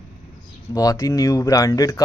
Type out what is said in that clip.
बहुत ही new branded.